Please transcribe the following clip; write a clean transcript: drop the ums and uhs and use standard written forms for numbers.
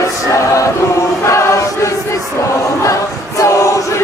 Śladu każdy z tych skona, co.